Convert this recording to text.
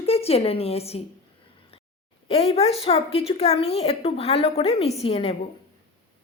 চেলে নিয়েছি। এইবার সব কিছুকে আমি একটু ভালো করে মিশিয়ে নেব।